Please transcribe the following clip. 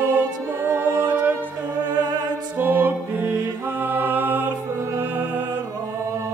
Woord en schonk die haar.